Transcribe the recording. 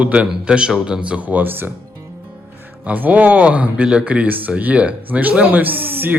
Один. Де ще один заховався? А во, біля Кріса, є. Знайшли ми всіх.